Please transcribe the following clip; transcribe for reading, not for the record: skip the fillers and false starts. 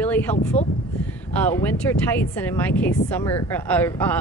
Really helpful. Winter tights, and in my case, summer.